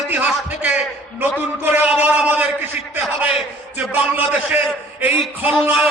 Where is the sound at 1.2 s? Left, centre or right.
Right.